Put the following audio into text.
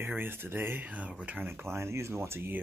Areas today, returning client, usually once a year.